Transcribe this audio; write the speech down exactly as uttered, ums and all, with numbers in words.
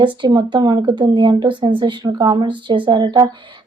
Industry మొత్తం వణుకుతుంది అంటూ sensational comments చేశారట.